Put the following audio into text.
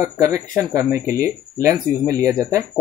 Correction करने के लिए लेंस यूज में लिया जाता है।